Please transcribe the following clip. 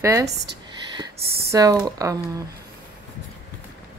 First. So.